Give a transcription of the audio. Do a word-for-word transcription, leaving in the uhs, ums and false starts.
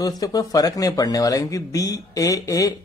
उससे कोई फर्क नहीं पड़ने वाला, क्योंकि बी ए ए।